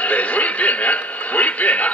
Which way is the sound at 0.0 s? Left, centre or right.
Left.